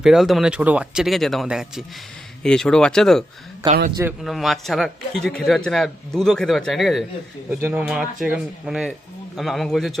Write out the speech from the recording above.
বেড়াল তো মানে ছোটো বাচ্চা, ঠিক আছে, তোমার দেখাচ্ছি। এই যে ছোটো বাচ্চা তো, কারণ হচ্ছে মানে মাছ ছাড়া কিছু খেতে পারছে না, আর দুধও খেতে পারছে না, ঠিক আছে। ওর জন্য মা হচ্ছে এখন মানে আমাকে বলছে।